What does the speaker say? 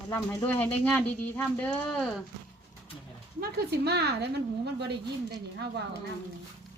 ให้ร่ำให้รวยให้ได้งานดีๆทำเด้อ มันคือสิมาแล้วมันหูมันบ่ได้ยินได้นี่เฮาเว้านำนี่